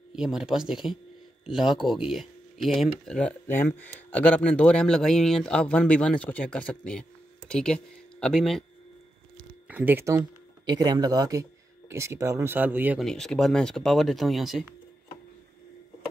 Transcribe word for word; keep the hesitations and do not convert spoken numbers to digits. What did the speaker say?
ये हमारे पास देखें लॉक हो गई है। ये एम रैम, अगर आपने दो रैम लगाई हुई हैं तो आप one by one इसको चेक कर सकते हैं, ठीक है। अभी मैं देखता हूँ एक रैम लगा के कि इसकी प्रॉब्लम सॉल्व हुई है कि नहीं। उसके बाद मैं इसको पावर देता हूँ यहाँ से।